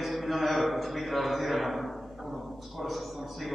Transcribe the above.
Milijuna eura koja će biti realizirana, ono, skoro sam siguran.